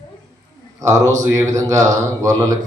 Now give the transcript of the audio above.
ఆ రోజు ఏ విధంగా గొల్లలకి.